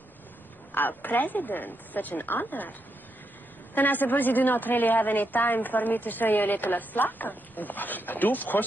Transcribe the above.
Our president, such an honor. Then I suppose you do not really have any time for me to show you a little of Slaka. I do, of course.